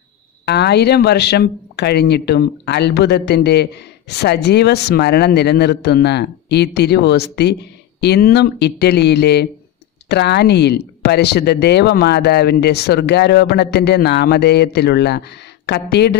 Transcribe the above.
1000 വർഷം കഴിഞ്ഞിട്ടും അത്ഭുതത്തിന്റെ സജീവ സ്മരണ നിലനിർത്തുന്ന ഈ തിരുവോസ്തി ഇന്നും ഇറ്റലിയിലെ ത്രാനിയിൽ പരിശുദ്ധ ദേവമാതാവിന്റെ സ്വർഗാരോപണത്തിന്റെ നാമധേയത്തിലുള്ള കത്തീഡ്രൽ.